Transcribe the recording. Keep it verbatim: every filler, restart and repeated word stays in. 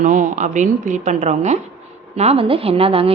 அப்படின்னு ஃபீல் பண்ணுறவங்க, நான் வந்து ஹென்னா தாங்க.